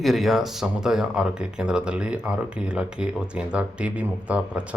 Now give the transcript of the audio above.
ಗಿರಿಯ ಸಮುದಾಯ ಆರೋಗ್ಯ ಕೇಂದ್ರದಲ್ಲಿ ಆರೋಗ್ಯ ಇಲಾಖೆ ವತಿಯಿಂದ ಟಿಬಿ ಮುಕ್ತ ಪ್ರಚಾರ.